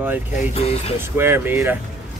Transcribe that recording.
Kgs per square meter.